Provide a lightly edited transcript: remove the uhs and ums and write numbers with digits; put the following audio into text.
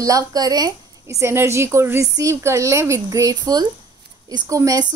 Love करें, इस energy को रिसीव कर लें विद ग्रेटफुल, इसको महसूस।